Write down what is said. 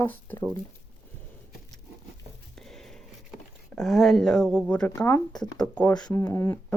Каструль. Гель-лубрикант також.